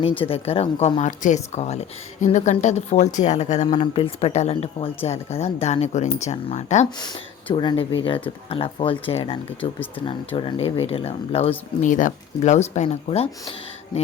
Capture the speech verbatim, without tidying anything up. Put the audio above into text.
Inch దగ్గర ఇంకో mark చేసుకోవాలి. ఎందుకంటే అది ఫోల్డ్ చేయాలి కదా, మనం ప్రిల్స్ పెట్టాలంటే ఫోల్డ్ చేయాలి కదా, దాని గురించి అనమాట. చూడండి, వీడియో అలా ఫోల్డ్ చేయడానికి చూపిస్తున్నాను చూడండి వీడియోలో. బ్లౌజ్ మీద, బ్లౌజ్ పైన కూడా.